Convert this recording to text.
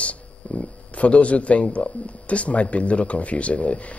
For those who think, well, this might be a little confusing.